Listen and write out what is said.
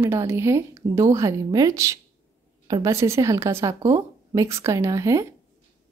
डाली है 2 हरी मिर्च और बस इसे हल्का सा आपको मिक्स करना है।